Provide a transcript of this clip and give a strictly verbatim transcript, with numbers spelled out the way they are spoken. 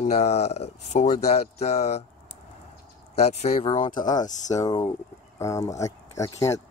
Uh, forward that uh, that favor onto us. So um, I, I can't.